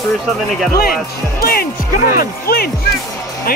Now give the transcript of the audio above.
Threw something together. Flinch! Flinch! Come on, flinch!